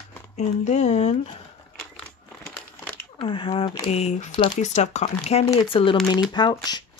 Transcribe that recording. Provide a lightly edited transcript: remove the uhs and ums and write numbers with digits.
And then I have a Fluffy Stuff cotton candy. It's a little mini pouch.